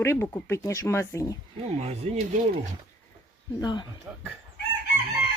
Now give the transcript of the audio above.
Рибу купити, ніж в магазині. Ну, в магазині дорого. Да. А так.